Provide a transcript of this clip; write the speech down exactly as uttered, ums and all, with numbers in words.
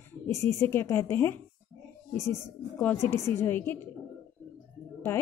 इसी से क्या कहते हैं, इसी कौन सी डिसीज होएगी? टाइप।